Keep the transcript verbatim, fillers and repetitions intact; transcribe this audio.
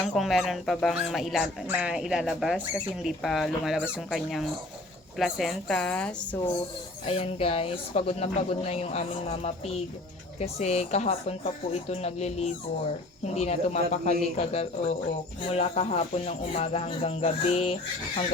Kung meron pa bang mailal- mailalabas kasi hindi pa lumalabas yung kanyang placenta. So, ayan guys, pagod na pagod na yung aming mama pig. Kasi kahapon pa po ito nagle-labor. Hindi na tumapakali kagabi. Oo, mula kahapon ng umaga hanggang gabi, hanggang